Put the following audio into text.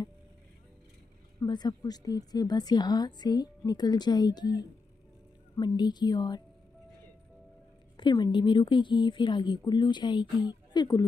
बस अब कुछ देर से बस यहाँ से निकल जाएगी मंडी की ओर, फिर मंडी में रुकेगी, फिर आगे कुल्लू जाएगी, फिर कुल्लू।